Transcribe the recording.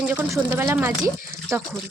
যখন সন্ধ্যাবেলা মাজি তখন।